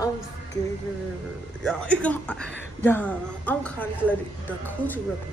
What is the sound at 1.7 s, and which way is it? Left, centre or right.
A woman's voice, centre.